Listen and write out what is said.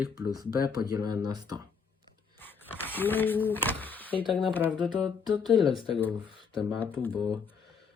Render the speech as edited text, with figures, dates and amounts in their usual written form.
Plus B podzielone na 100. No i tak naprawdę to tyle z tego tematu, bo